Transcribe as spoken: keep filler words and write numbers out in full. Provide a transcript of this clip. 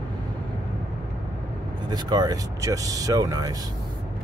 This car is just so nice.